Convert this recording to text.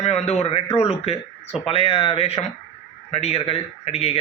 வந்து ஒரு ரெட்ரோ லுக்கு. ஸோ பழைய வேஷம், நடிகர்கள் நடிகைகள்.